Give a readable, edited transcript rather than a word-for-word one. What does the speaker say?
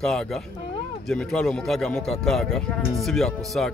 Gye 606,000, si byakusaaga.